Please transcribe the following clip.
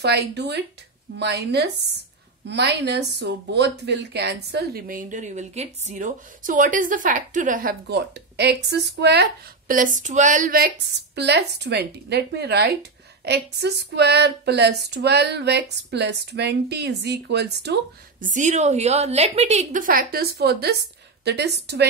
I do it minus minus, so both will cancel, remainder you will get 0. So what is the factor I have got? X square plus 12x plus 20. Let me write x square plus 12x plus 20 is equals to 0 here. Let me take the factors for this. That is 20.